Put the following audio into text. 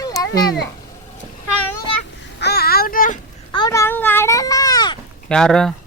ಹಂಗ ಅವ್ರು ಹಂಗ ಆಡಲ್ಲ. ಯಾರು?